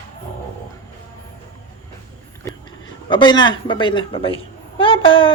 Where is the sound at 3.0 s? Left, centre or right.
Centre.